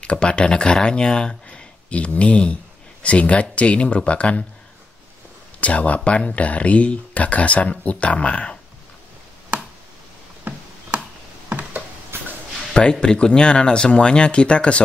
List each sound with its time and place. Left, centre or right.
0.0 s speech: left
5.6 s speech: left
11.4 s a sound: right
12.9 s speech: centre